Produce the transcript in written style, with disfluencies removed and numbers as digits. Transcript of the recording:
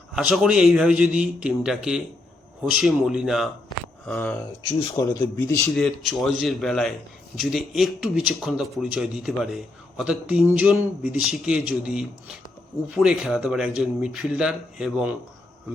আশা করি এইভাবে যদি টিমটাকে Jose Molina choose করে, তো বিদেশিদের চয়েসের বেলায় যদি একটু বিচক্ষণতা পরিচয় দিতে পারে, অর্থাৎ তিনজন বিদেশিকে যদি উপরে খেলাতে পারে, একজন মিডফিল্ডার এবং